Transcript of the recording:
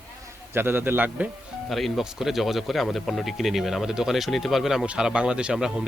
যাদের যাদের লাগবে তারা ইনবক্স করে যোগাযোগ করে আমাদের পণ্যটি কিনে নেবেন। আমাদের দোকানে এসে নিতে পারবেন এবং সারা বাংলাদেশে আমরা হোম।